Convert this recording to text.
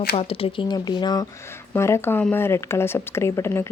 பார்த்துட்ருக்கீங்க அப்படின்னா மறக்காமல் red colour subscribe பட்டனை.